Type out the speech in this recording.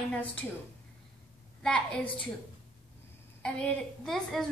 Minus 2. That is 2. I mean, this is